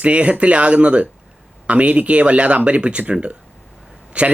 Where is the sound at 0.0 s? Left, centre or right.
Right.